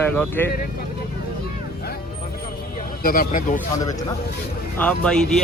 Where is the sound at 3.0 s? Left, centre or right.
Left.